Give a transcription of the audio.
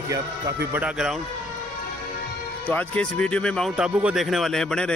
आप काफ़ी बड़ा ग्राउंड। तो आज के इस वीडियो में माउंट आबू को देखने वाले हैं, बने रहे।